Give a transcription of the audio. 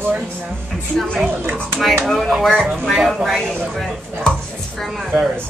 It's not my own work, my own writing, but it's from a